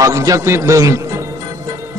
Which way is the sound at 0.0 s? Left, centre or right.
Right.